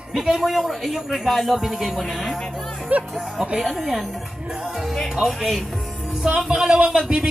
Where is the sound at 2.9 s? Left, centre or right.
Right.